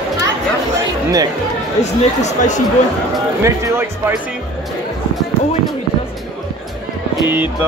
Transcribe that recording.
Nick. Is Nick a spicy boy? Nick, do you like spicy? Oh wait, no, he doesn't. Eat the